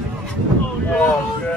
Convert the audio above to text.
Oh, yeah.